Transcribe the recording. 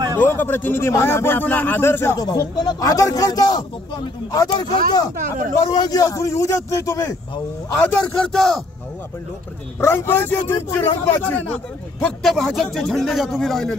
लोकप्रतिनिधी म्हणून आम्ही आपला आदर करतो भाऊ. आदर करता, आदर करता. परवानगी असून येऊ देत नाही तुम्ही. आदर करता. भाऊ, आपण लोकप्रतिनिधी. रंगबाजी आहे तुमची, रंगबाजी. फक्त भाजपचे झेंडे घ्या तुम्ही राहिलेले.